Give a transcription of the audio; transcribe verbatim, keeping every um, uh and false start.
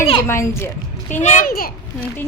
Munch Munch. പിന്നെ ഉം, പിന്നെ.